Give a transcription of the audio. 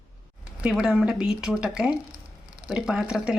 അപ്പോൾ ഇവിടെ നമ്മുടെ ബീറ്റ്റൂട്ടൊക്കെ ഒരു പാത്രത്തിൽ.